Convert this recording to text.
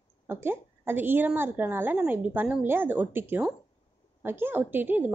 Okay, அது ஈரமாக இருக்கிறனால நம்ம இப்படி பண்ணோம்லையே அது ஒட்டிக்கும். ஓகே, ஒட்டிட்டு இது.